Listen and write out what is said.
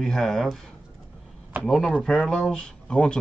We have low number parallels going to